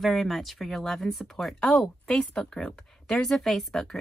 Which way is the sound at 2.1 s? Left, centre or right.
Centre.